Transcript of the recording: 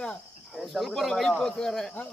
சொல்ற வைப்போக்கு வேற.